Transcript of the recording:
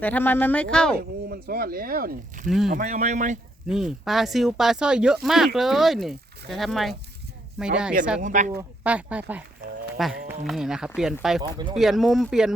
แต่ทำไมมันไม่เข้า โอ้ยหูมันซ้อนแล้วนี่ นี่ เอาไหมเอาไหมเอาไหม นี่ปลาซิวปลาสร้อยเยอะมากเลยนี่ แต่ทำไมไม่ได้สักตัวไปไปไปไปนี่นะคะเปลี่ยนไปเปลี่ยนมุมเปลี่ยน